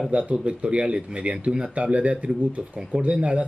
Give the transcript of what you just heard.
Datos vectoriales mediante una tabla de atributos con coordenadas.